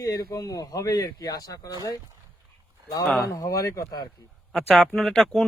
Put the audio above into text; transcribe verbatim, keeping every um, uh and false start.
এরকম হবেই আর কি, আশা করা যায় লাভবান হবারই কথা আর কি। আচ্ছা, আপনার এটা কোন?